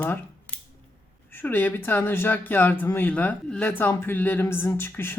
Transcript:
Şuraya bir tane jack yardımıyla LED ampullerimizin çıkışını